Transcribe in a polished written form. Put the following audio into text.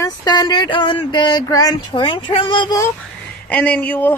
Standard on the Grand Touring trim level, and then you will